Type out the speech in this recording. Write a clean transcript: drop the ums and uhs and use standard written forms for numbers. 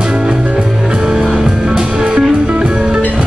(no speech)